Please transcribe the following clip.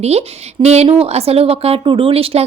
నేను అసలు ఒక to do list లాగా.